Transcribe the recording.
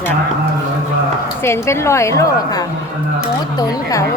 เส้นเป็น 100 โลค่ะ หมูตุ๋นค่ะ